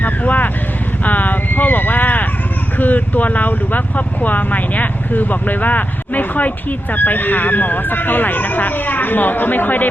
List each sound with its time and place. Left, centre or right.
0.0 s speech: left
1.0 s a sound: left
2.7 s speech: left